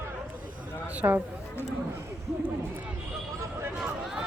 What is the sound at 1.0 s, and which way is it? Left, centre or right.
Speech, right.